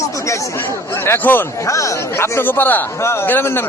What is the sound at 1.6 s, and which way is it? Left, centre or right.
A man's voice, left.